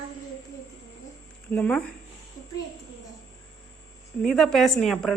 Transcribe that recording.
இந்தம்மா, நீ தான் பேசுனி அப்புறம்.